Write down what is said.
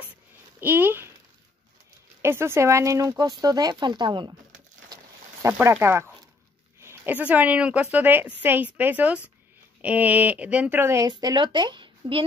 Y estos se van en un costo de, falta uno, está por acá abajo. Estos se van en un costo de 6 pesos dentro de este lote. Viene.